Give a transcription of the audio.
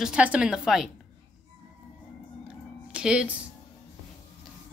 Just test them in the fight. Kids.